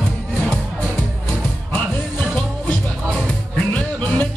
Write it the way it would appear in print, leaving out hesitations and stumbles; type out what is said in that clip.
I hit the farmer's back, you never.